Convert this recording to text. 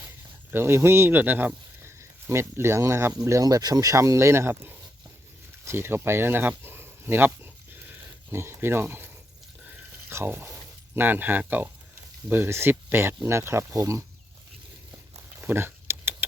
เหลืองอุ้ยหุยเลยนะครับ เม็ดเหลืองนะครับ เหลืองแบบช้ำๆเลยนะครับ ฉีดเข้าไปแล้วนะครับ นี่ครับ นี่พี่น้อง เขา น่านหาเก่า เบอร์18นะครับผม พูดนะ